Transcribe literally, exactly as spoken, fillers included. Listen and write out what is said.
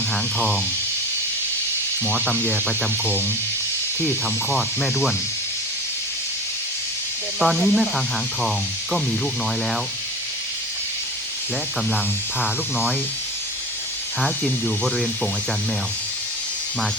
หางทอง หมอตำแยประจำโขง ที่ทำคลอดแม่ด้วน ตอนนี้แม่พังหางทองก็มีลูกน้อยแล้ว และกำลังพาลูกน้อย หากินอยู่บริเวณโป่งอาจารย์แมว มา